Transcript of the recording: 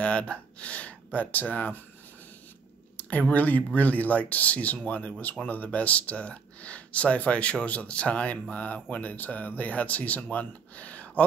But I really, really liked season one. It was one of the best sci-fi shows of the time when they had season one.